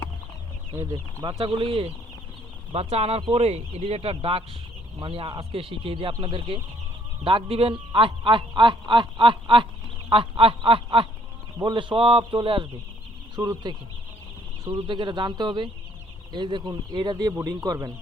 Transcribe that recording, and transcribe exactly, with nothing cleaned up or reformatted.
এই যে বাচ্চাগুলি, বাচ্চা আনার পরে এটির একটা ডাক মানে আজকে শিখিয়ে দিই আপনাদেরকে। ডাক দিবেন আয় আয় আয় আয় আয় আয় আয় আয় আয় আয় বললে সব চলে আসবে। শুরু থেকে শুরু থেকে এটা জানতে হবে। এই দেখুন, এটা দিয়ে বোর্ডিং করবেন।